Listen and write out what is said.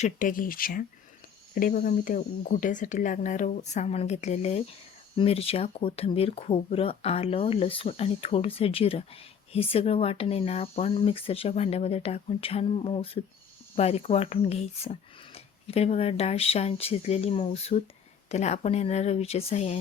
शिट्ट्या घ्यायच्या. इकडे बघा, मी त्या घुट्यासाठी लागणारं सामान घेतलेलं आहे. मिरच्या, कोथिंबीर, खोबरं, आलं, लसूण आणि थोडंसं जिरं. हे सगळं वाटण आहे ना आपण मिक्सरच्या भांड्यामध्ये टाकून छान मऊसूत बारीक वाटून घ्यायचं. इकडे बघा, डाळ छान शिजलेली मऊसूत. त्याला आपण येणार रवीच्या सहाय्याने.